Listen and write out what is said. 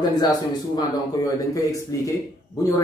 Organisation yi souvent donc yooyu dañ koy expliquer bu ñu.